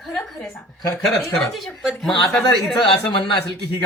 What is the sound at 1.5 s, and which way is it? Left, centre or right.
Speech, centre.